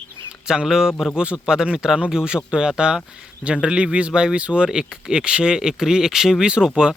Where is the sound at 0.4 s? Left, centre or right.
Centre.